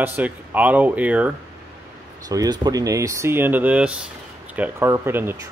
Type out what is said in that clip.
Classic AutoAir. So he is putting AC into this. It's got carpet in the